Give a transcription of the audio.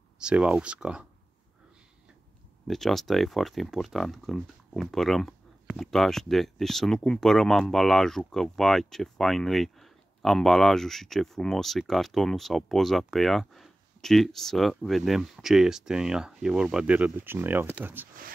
Se va usca. Deci asta e foarte important când cumpărăm butaj de... Deci să nu cumpărăm ambalajul, că vai ce fain e ambalajul și ce frumos e cartonul sau poza pe ea, ci să vedem ce este în ea. E vorba de rădăcină, ia uitați.